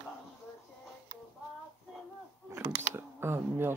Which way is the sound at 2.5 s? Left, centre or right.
Right.